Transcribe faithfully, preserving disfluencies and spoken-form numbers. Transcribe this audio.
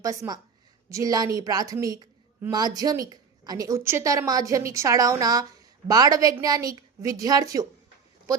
કેમ્પસમાં જિલ્લાની પ્રાથમિક, માધ્યમિક અને ઉચ્ચતર માધ્યમિક શાળાઓના બાળ વૈજ્ઞાનિક વિદ્યાર્થીઓ.